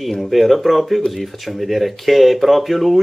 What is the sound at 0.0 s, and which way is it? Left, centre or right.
Speech, centre.